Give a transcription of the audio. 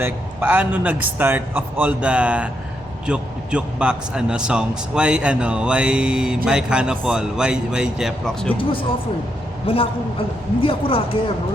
Paano nag-start of all the jukebox songs? Why Mike Hanopol? Why Jeproks? It was offered. Wala akong, hindi ako rocker.